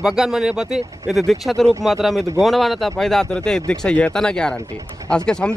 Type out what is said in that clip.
बग्गन money बती इद दीक्षात रूप मात्रम इद गोंडवानाता पैदा आतुरते इद दीक्षा येतना गारंटी। असके समदी।